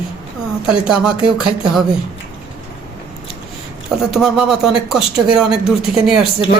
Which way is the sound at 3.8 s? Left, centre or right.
Centre.